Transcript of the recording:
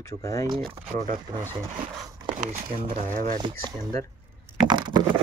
चुका है ये प्रोडक्ट में से, ये इसके अंदर आया वैदिक्स के अंदर।